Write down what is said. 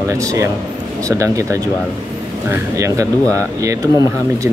Knowledge yang sedang kita jual. Nah, yang kedua yaitu memahami.